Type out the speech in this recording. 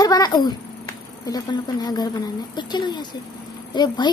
बना, पहले अपन लोग को नया घर बनाना है। चलो यहाँ से। अरे भाई।